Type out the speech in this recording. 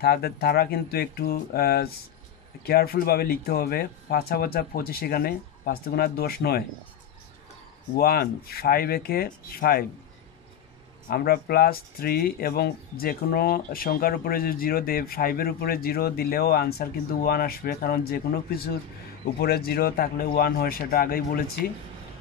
তারা কিন্তু একটু কেয়ারফুলভাবে লিখতে হবে। 5 5 25, এখানে 5 দুগুণা 10 9, 1, 5 একে 5। আমরা +3 এবং যে কোনো সংখ্যার উপরে যদি 0 দেই, 5-এর উপরে 0 দিলেও আনসার কিন্তু 1 আসবে, কারণ যে কোনো কিছুর উপরে 0 থাকলে 1 হয়, সেটা আগেই বলেছি।